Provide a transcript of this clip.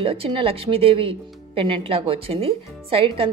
చిన్న లక్ష్మీదేవి పెండెంట్ లాగా వచ్చింది. సైడ్.